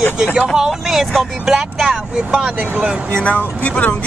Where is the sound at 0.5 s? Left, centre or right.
Centre.